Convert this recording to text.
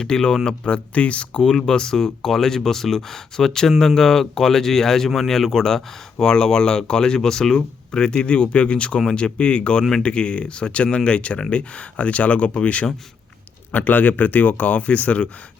సిటీలో ఉన్న ప్రతి school bus, college బస్సులు స్వచ్ఛందంగా కాలేజీ యాజమాన్యాలు కూడా వాళ్ళ వాళ్ళ కాలేజీ బస్సులు ప్రతిదీ ఉపయోగించుకోమని చెప్పి గవర్నమెంట్కి స్వచ్ఛందంగా ఇచ్చారండి. అది చాలా గొప్ప విషయం. అట్లాగే ప్రతి ఒక్క ఆఫీసరు.